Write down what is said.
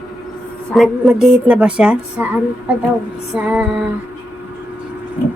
Mag-8 na ba siya? Saan pa daw? Sa.